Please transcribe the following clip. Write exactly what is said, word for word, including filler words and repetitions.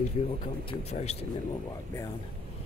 These people come through first and then we'll walk down.